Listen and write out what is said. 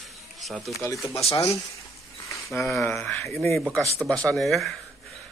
Satu kali tebasan. Nah, ini bekas tebasannya ya.